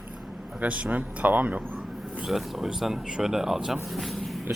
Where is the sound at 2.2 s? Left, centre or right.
Centre.